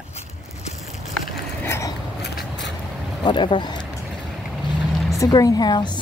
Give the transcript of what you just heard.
Whatever. It's the greenhouse.